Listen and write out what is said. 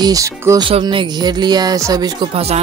इसको सबने घेर लिया है, सब इसको फंसाने।